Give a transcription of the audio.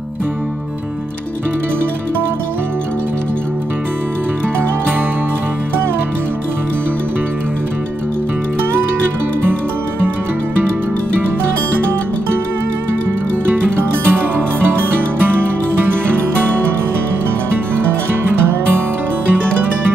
(no speech)